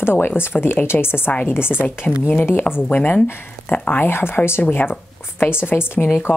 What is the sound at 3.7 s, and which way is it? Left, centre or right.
A woman's voice, left.